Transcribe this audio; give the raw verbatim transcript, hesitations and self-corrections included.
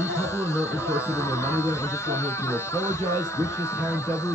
Couple are not interested in their money there and just want her to apologize, which this Karen doubly.